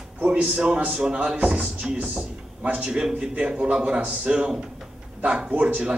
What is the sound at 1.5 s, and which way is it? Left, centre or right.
Speech, centre.